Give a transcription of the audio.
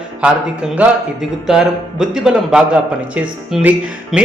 ఆర్థికంగా ఎదుగుతారు. బుద్ధిబలం బాగా పనిచేస్తుంది. మీ